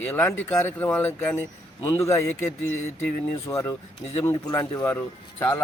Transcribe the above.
ఎలాంటి కార్యక్రమాలకు కానీ ముందుగా AKTV news వారు, నిజం నిప్పు లాంటి వారు చాలా.